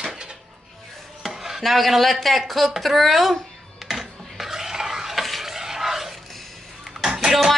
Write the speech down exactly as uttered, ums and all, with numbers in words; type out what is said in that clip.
Now we're gonna let that cook through. You don't want